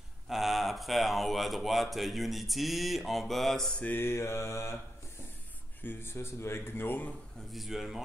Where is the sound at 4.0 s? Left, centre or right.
Left.